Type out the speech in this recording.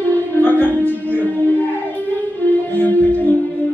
Fa ka me gyidie ho na yɛmpagya Nyame.